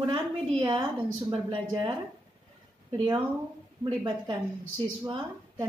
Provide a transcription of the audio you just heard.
Penggunaan media dan sumber belajar, beliau melibatkan siswa dan